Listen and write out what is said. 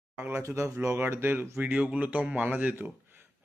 পাগলাচোদা ভ্লগারদের ভিডিওগুলো তো মানা যেত।